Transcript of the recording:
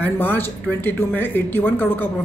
And मार्च 22 में 81 करोड़ का।